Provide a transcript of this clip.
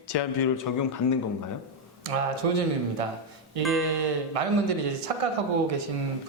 제한 비율을 적용받는 건가요? 아, 좋은 질문입니다. 이게 많은 분들이 이제 착각하고 계신